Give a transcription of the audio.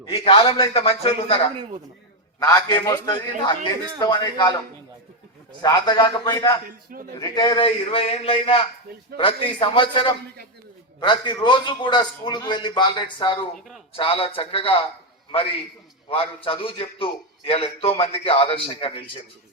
ఈ కాలంలో ఇంత మంచి వాళ్ళు ఉన్నారా? నాకేమొస్తుంది, నాకేమిస్తావు అనే కాలం. శాత కాకపోయినా రిటైర్ అయ్యి 20 ఏళ్ళైనా ప్రతి సంవత్సరం ప్రతిరోజు కూడా స్కూలుకు వెళ్లి బాలరెడ్డి సారు చాలా చక్కగా మరి వారు చదువు చెప్తూ ఇవాళ ఎంతో మందికి ఆదర్శంగా నిలిచింది.